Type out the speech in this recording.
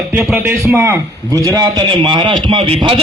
મધ્યપ્રદેશમાં, ગુજરાત અને મહારાષ્ટ્રમાં વિભાજન.